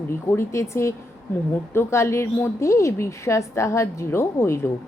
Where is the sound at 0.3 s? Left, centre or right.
Left.